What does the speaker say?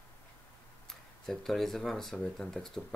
Zaktualizowałem sobie ten tekstur.